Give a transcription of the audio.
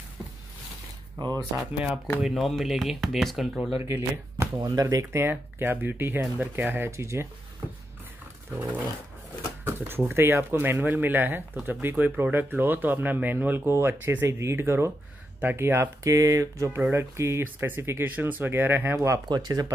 और साथ में आपको ये नॉब मिलेगी बेस कंट्रोलर के लिए। तो अंदर देखते हैं क्या ब्यूटी है, अंदर क्या है चीज़ें। तो छूटते ही आपको मैनुअल मिला है। तो जब भी कोई प्रोडक्ट लो तो अपना मैनुअल को अच्छे से रीड करो, ताकि आपके जो प्रोडक्ट की स्पेसिफिकेशंस वगैरह हैं वो आपको अच्छे से।